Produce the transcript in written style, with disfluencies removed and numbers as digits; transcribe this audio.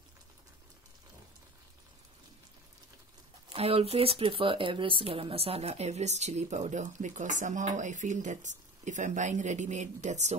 I always prefer Everest Garam Masala, Everest chili powder, because somehow I feel that if I'm buying ready-made, that's the